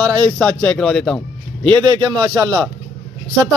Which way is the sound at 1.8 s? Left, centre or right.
Centre.